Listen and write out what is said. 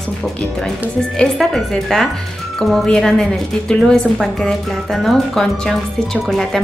Un poquito. Entonces esta receta, como vieron en el título, es un panqué de plátano con chunks de chocolate.